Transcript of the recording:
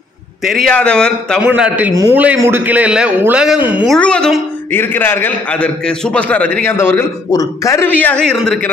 தெரியாதவர் தமிழ்நாட்டில் மூளை முடுக்கிலே இல்லை, உலகம் முழுவதும் இருக்கிறார்கள். அதற்கு சூப்பர் ஸ்டார் ரஜினிகாந்த் அவர்கள் ஒரு கருவியாக இருந்திருக்கிறார்.